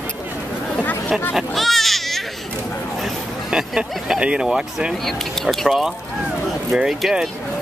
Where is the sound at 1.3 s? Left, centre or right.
Centre.